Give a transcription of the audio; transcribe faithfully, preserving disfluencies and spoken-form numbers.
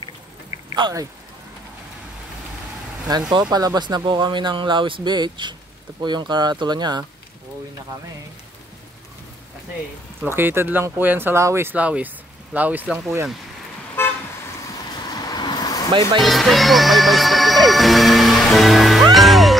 Alright. Yan po, palabas na po kami ng Lawis Beach. Ito po yung karatula niya. Uuwi na kami. Kasi located lang po yan sa Lawis, Lawis. Lawis lang po yan. Bye bye step po, bye bye step.